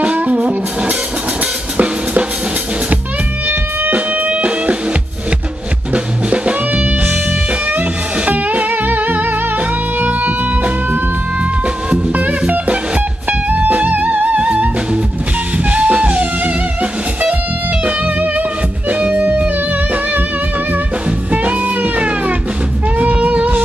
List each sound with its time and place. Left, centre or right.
0.0 s music: right
3.9 s music: right
6.3 s music: right
8.3 s music: right
12.4 s music: right
17.8 s music: right
21.3 s music: right